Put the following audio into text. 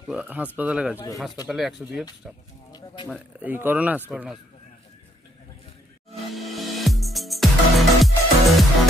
হাসপাতালে কাজ করে? হাসপাতালে 102-এর স্টাফ। মানে এই করোনা? করোনা।